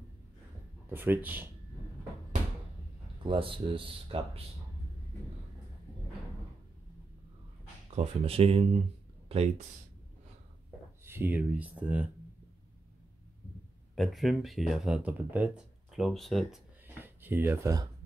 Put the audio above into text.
The fridge, glasses, cups, coffee machine, plates. Here is the bedroom. Here you have a double bed, closet. Here you have a